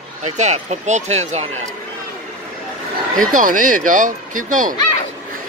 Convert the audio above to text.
Like that. Put both hands on there. Keep going. There you go. Keep going.